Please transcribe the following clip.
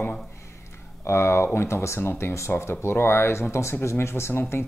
ou então você não tem o software Pluralsight, ou então simplesmente você não tem